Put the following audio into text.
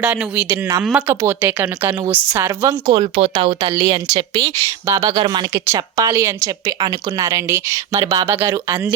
నువ్వు ఇది నమ్మకపోతే కనుక నువ్వు సర్వం కోల్పోతావు తల్లి అని చెప్పి బాబాగారు మనకి చెప్పాలి అని చెప్పి అనుకున్నారండి. మరి బాబాగారు.